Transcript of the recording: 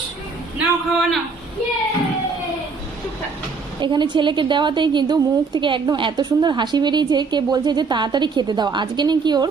নাও খাওয়া নাও। এখানে ছেলেকে দেওয়াতেই কিন্তু মুখ থেকে একদম এত সুন্দর হাসি বেরিয়েছে, কে বলছে যে তাড়াতাড়ি খেতে দাও। আজকে নাকি ওর